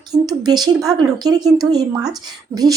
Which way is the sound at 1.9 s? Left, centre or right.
Centre.